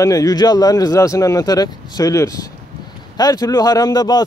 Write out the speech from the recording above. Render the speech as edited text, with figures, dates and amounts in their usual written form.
Yüce Allah'ın rızasını anlatarak söylüyoruz. Her türlü haramda.